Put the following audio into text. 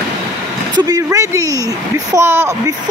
To be ready before.